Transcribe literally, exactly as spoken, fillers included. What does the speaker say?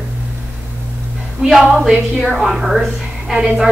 We all live here on Earth, and it's our